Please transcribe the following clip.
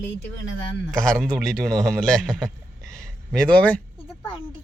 വീണതാന്ന്. കാറും തുള്ളിയിട്ട് വീണതാന്നല്ലേ മേതുവാവേ? ഇത് പണ്ട്.